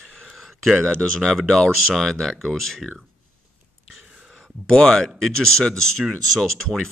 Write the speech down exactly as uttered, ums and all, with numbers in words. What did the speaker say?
Okay, that doesn't have a dollar sign. That goes here. But it just said the student sells twenty.